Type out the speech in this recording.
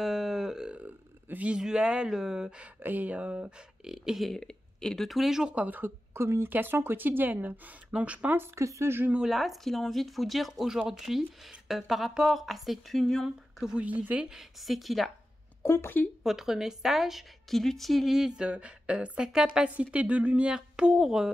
visuelle et de tous les jours, quoi, votre communication quotidienne. Donc, je pense que ce jumeau-là, ce qu'il a envie de vous dire aujourd'hui par rapport à cette union que vous vivez, c'est qu'il a compris votre message, qu'il utilise sa capacité de lumière pour